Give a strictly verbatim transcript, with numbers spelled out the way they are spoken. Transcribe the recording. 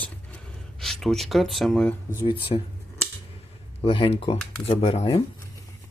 Штучка, це ми звідси легенько забираємо.